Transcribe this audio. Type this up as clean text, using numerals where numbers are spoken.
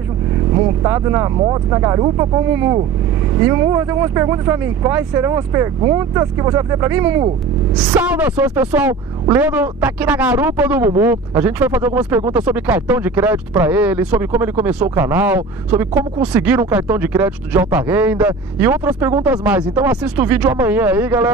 Montado na moto, na garupa com o Mumu. E Mumu vai fazer algumas perguntas pra mim. Quais serão as perguntas que você vai fazer pra mim, Mumu? Saudações, pessoal! O Leandro tá aqui na garupa do Mumu. A gente vai fazer algumas perguntas sobre cartão de crédito para ele, sobre como ele começou o canal, sobre como conseguir um cartão de crédito de alta renda e outras perguntas mais. Então assista o vídeo amanhã aí, galera.